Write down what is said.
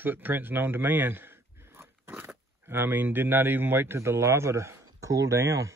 Footprints known to man. I mean, did not even wait till the lava to cool down.